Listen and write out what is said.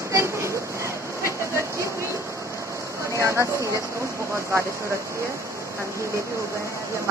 नहीं, on serious note बहुत बारिश हो रखी है, हम गीले भी हो गए हैं अभी।